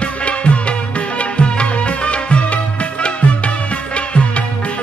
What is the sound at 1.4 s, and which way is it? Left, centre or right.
Music, left.